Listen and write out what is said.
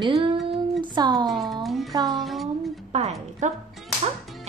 1 2 พร้อมไปก็ปั๊บ